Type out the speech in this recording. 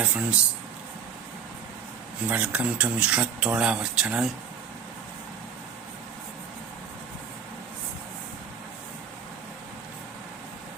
Friends, welcome to Mishra Tola our channel.